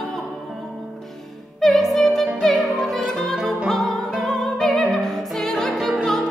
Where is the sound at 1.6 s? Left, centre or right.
Centre.